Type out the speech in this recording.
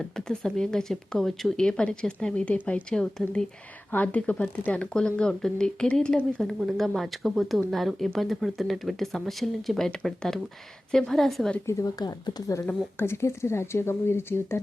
అద్భుత సమయంగా చెప్పుకోవచ్చు. ఏ పని చేసినా మీదే పైచే అవుతుంది. ఆర్థిక పరిస్థితి అనుకూలంగా ఉంటుంది. కెరీర్లో మీకు అనుగుణంగా మార్చుకోబోతూ ఉన్నారు. ఇబ్బంది పడుతున్నటువంటి సమస్యల నుంచి బయటపడతారు. సింహరాశి వారికి ఇది ఒక అద్భుత తరుణము. గజకేసరి రాజయోగం వీరి జీవితాన్ని.